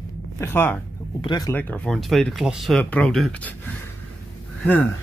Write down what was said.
Echt waar. Oprecht lekker voor een tweede klas product.